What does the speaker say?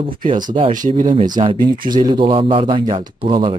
Bu piyasada her şeyi bilemeyiz. Yani 1350 dolarlardan geldik buralara.